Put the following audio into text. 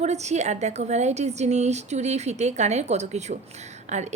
পড়েছি। আর দেখো ভ্যারাইটিস জিনিস, চুড়ি, ফিতে, কানের কত কিছু। আর।